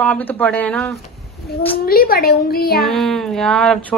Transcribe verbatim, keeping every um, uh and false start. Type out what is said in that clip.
अभी तो बड़े हैं ना, उंगली बड़े उंगलियां। हम्म यार अब।